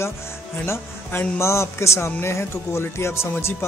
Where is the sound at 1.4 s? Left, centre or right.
Left.